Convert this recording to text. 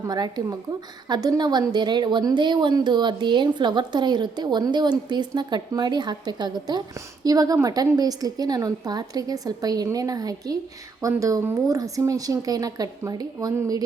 ಮರಾಠಿ ಮೊಗ್ಗು. ಅದನ್ನು ಒಂದೇ ಒಂದು ಅದೇನು ಫ್ಲವರ್ ಥರ ಇರುತ್ತೆ, ಒಂದೇ ಒಂದು ಪೀಸ್ನ ಕಟ್ ಮಾಡಿ ಹಾಕಬೇಕಾಗುತ್ತೆ. ಇವಾಗ ಮಟನ್ ಬೇಯಿಸಲಿಕ್ಕೆ ನಾನೊಂದು ಪಾತ್ರೆಗೆ ಸ್ವಲ್ಪ ಎಣ್ಣೆನ ಹಾಕಿ ಒಂದು 3 ಹಸಿಮೆಣ್ಸಿನ್ಕಾಯಿನ ಕಟ್ ಮಾಡಿ ಒಂದು.